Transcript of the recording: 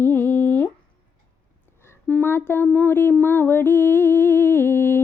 માતા મોરી માવડી.